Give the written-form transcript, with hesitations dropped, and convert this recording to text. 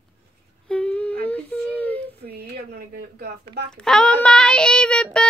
I could see free. I'm gonna go off the back. How am I even?